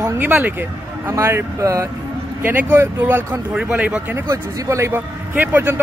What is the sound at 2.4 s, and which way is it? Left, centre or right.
Speech, right.